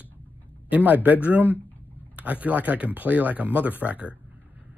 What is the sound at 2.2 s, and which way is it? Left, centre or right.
Speech, right.